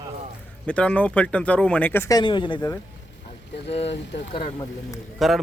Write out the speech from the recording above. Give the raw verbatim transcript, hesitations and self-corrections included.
मित्रांनो, फलटणचा रोमन आहे. कसं काय नियोजन आहे त्याचं? त्याचं इथं कराडमधलं नियोजन. कराड.